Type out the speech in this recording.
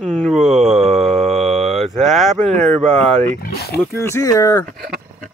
What's happening, everybody? Look who's here.